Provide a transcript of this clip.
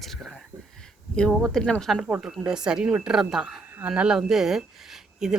வச்சுருக்குறாங்க. இது ஒவ்வொருத்தரையும் நம்ம சண்டை போட்டிருக்க முடியாது, சரின்னு விட்டுறது தான். அதனால் வந்து. இது.